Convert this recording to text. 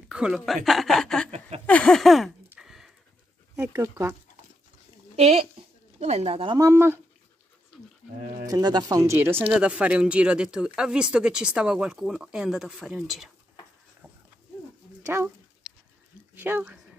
Eccolo. Ecco qua. E dove è andata la mamma? È andata a fare un giro, si è andata a fare un giro, ha detto, ha visto che ci stava qualcuno, è andata a fare un giro. Ciao. Ciao.